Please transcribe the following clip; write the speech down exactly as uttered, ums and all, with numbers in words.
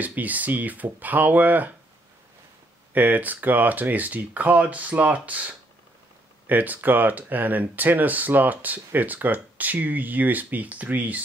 S B C for power. It's got an S D card slot. It's got an antenna slot. It's got two U S B three.